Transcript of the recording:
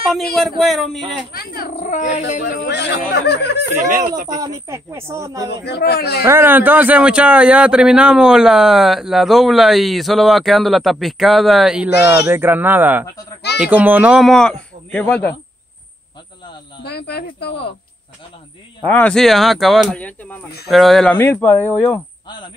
Para mi güergüero, mire. Solo para mi pescuezona. Bueno, entonces, muchachos, ya terminamos la dobla y solo va quedando la tapiscada y la de Granada. Y como no vamos a... ¿Qué falta? Dame un pedacito vos. Ah, sí, ajá, cabal. Pero de la milpa, digo yo.